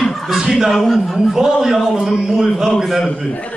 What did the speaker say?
Misschien dat hoe vader je al een mooie vrouw kan hebben.